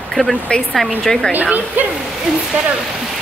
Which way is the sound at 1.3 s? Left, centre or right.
Right.